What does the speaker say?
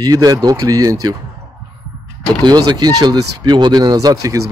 Їде до клієнтів. Тобто його закінчили десь півгодини назад, тільки.